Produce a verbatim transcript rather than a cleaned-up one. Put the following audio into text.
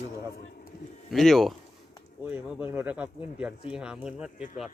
อยู่บ่ครับ วิดีโอ โอ้ยมาเบิ่งรถนะครับเงินเดือนสี่ห้าหมื่นมาติดรถ